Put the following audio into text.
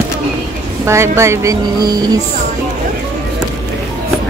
Bye-bye, Venice.